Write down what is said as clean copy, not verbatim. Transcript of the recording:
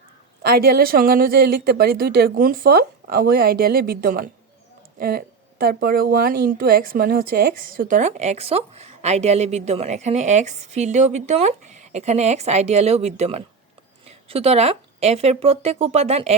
আইডিয়ালের সংজ্ঞা অনুযায়ী লিখতে পারি দুইটার গুণফল ওই আইডিয়ালে বিদ্যমান। তারপরে one into x মানে হচ্ছে এক্স, সুতরাং এক্সও আইডিয়ালে বিদ্যমান। এখানে এক্স ফিল্ডেও বিদ্যমান, এখানে এক্স আইডিয়ালেও বিদ্যমান। সুতরাং এফ এর প্রত্যেক উপাদান।